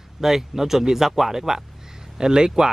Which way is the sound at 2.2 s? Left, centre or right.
Right.